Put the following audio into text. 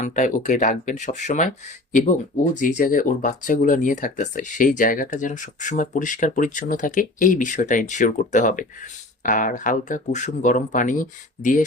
ওকে রাখবেন সবসময় এবং ও যেই জায়গায় ওর বাচ্চাগুলো নিয়ে থাকতেছে সেই জায়গাটা যেন সবসময় পরিষ্কার পরিচ্ছন্ন থাকে, এই বিষয়টা এনশিওর করতে হবে। আর হালকা কুসুম গরম পানি দিয়ে।